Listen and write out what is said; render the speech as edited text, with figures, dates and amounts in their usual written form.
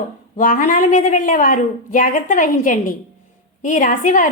వాహనాల మీద వెళ్లేవారు జాగ్రత్త వహించండి. ఈ రాశివారు.